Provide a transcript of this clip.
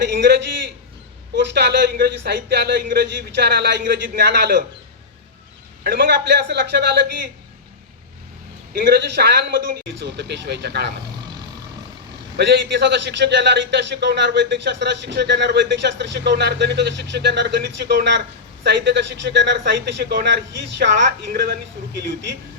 इंग्रजी पोस्ट आलं, इंग्रजी साहित्य आलं, इंग्रजी विचार आला, इंग्रजी ज्ञान आलं. आणि मग आपल्या असं लक्षात आलं की इंग्रजी शाळांमधून होतं पेशवाईच्या काळामध्ये. म्हणजे इतिहासाचा शिक्षक येणार, इतिहास शिकवणार, वैद्यकशास्त्राचा शिक्षक येणार, वैद्यकशास्त्र शिकवणार, गणिताचा शिक्षक येणार, गणित शिकवणार, साहित्याचा शिक्षक येणार, साहित्य शिकवणार. ही शाळा इंग्रजांनी सुरू केली होती.